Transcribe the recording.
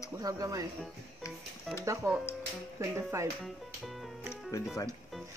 Busog gamay. Ug dako, 25. 25.